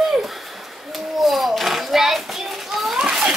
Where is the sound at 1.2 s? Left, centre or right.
Centre.